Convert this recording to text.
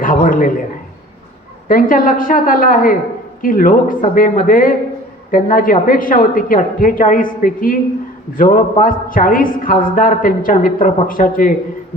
घाबरलेले आहे. त्यांच्या लक्षात आलं आहे की लोकसभेमध्ये त्यांना जी अपेक्षा होती की 48पैकी जवळपास 40 खासदार त्यांच्या मित्रपक्षाचे.